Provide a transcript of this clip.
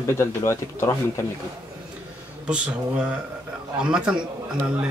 البدل دلوقتي بتتراوح من كام لكام؟ بص، هو عامة أنا اللي.